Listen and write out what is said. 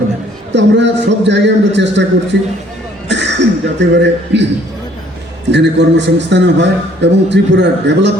তো আমরা সব জায়গায় আমরা চেষ্টা করছি যাতে করে এখানে কর্মসংস্থানও হয় এবং ত্রিপুরা ডেভেলপ।